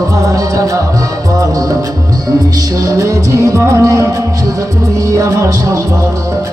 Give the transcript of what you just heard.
জানাবো বল, বিশ্ব জীবনে শুধু তুই আমার সম্বল।